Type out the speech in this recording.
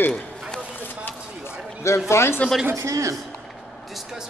I don't need to talk to you. I don't need Then find somebody who can. Discuss.